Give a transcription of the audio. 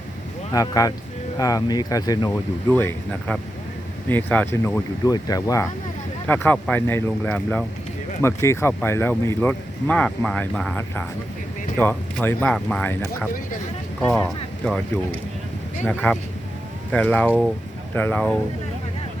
มีคาสิโนอยู่ด้วยนะครับ มีคาสิโนอยู่ด้วยแต่ว่าถ้าเข้าไปในโรงแรมแล้ว เมื่อกี้เข้าไปแล้วมีรถมากมายมหาศาลจอดไว้มากมายนะครับ ก็จอดอยู่นะครับ แต่เรา